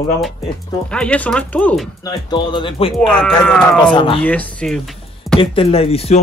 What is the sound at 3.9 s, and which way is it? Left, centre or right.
Speech, centre.